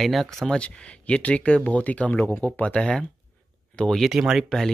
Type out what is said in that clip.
ना समझ, ये ट्रिक बहुत ही कम लोगों को पता है। तो ये थी हमारी पहली।